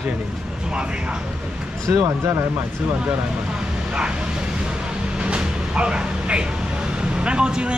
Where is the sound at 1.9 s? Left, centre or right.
Right.